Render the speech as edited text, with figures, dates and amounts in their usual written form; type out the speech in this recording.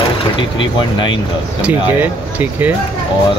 वो 33.9 था जब मैं आया। ठीक है। और